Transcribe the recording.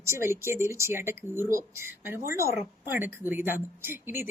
വലിക്കുക എന്തെങ്കിലും ചെയ്യാണ്ട് കീറുമോ? അനുമോളിന് ഉറപ്പാണ് കീറിയതാന്ന്. ഇനി.